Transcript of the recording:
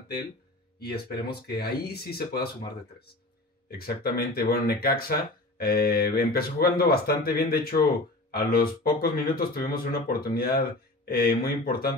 Y esperemos que ahí sí se pueda sumar de tres. Exactamente, bueno, Necaxa empezó jugando bastante bien, de hecho a los pocos minutos tuvimos una oportunidad muy importante.